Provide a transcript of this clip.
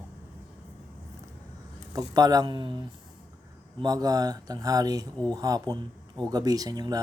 Pagpalang umaga, tanghali o hapon o gabi sa inyong lahat.